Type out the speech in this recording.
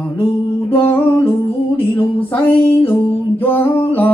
lus duab lus dim lus xaiv lus ncuav los.